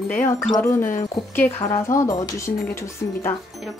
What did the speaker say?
가루는 곱게 갈아서 넣어주시는 게 좋습니다. 이렇게.